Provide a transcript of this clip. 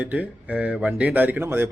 വണ്ടി ഉണ്ടായിരിക്കണം. അതേപോലെ.